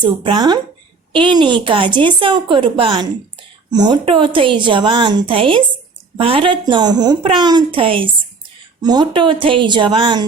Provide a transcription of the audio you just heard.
પ્રાણ, એને કાજે સૌ કુરબાન. મોટો થઈ જવાન થઈશ, ભારતનો હું પ્રાણ થઈશ. મોટો થઈ જવાન.